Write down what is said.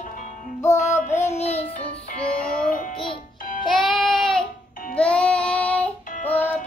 Bob ini Suzuki. Hey, Bob.